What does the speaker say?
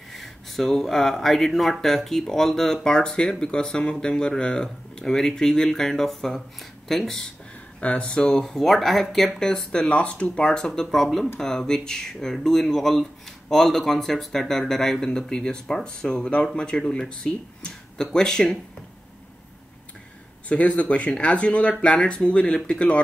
So I did not keep all the parts here because some of them were very trivial kind of things. So what I have kept is the last two parts of the problem, which do involve all the concepts that are derived in the previous parts. So without much ado, let's see the question. So here's the question. As you know that planets move in elliptical